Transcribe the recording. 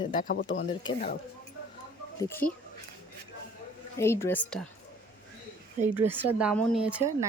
দেখাবো তোমাদেরকে, দাঁড়াও দেখি। এই ড্রেসটার দামও নিয়েছে।